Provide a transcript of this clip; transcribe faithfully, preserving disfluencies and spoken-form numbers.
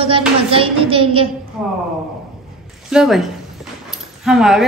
बगैर मजा ही नहीं देंगे। लो भाई, हम आ गए।